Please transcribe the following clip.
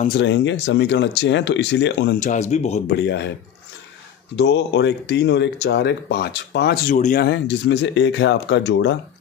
रहेंगे, समीकरण अच्छे हैं, तो इसीलिए 49 भी बहुत बढ़िया है। 2 और 1 3 और 1 4 1 5, 5 जोड़ियां हैं जिसमें से एक है आपका जोड़ा।